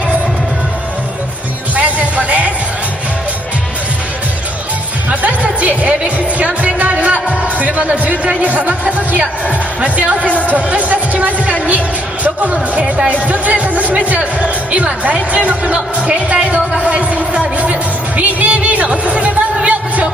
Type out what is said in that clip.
小谷純子です。私たち ABEX キャンペーンガールは、車の渋滞にはまった時や待ち合わせのちょっとした隙間時間にドコモの携帯一つで楽しめちゃう、今大注目の携帯動画配信サービス BTV のおすすめ番組をご紹